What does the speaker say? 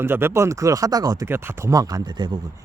이제 몇 번 그걸 하다가 어떻게 다 도망간대, 대부분.